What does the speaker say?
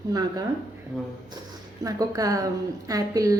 నాకా? నాకు ఒక యాపిల్.